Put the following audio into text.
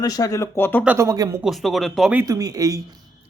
সাহায্যে কতটা তোমাকে মুখস্থ করে তবেই তুমি এই।